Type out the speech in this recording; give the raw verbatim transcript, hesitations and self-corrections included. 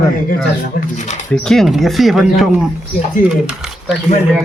จังซั่นล่ะมันดี ถือคิง เอฟซีเพิ่นชม ที่ ตะกี้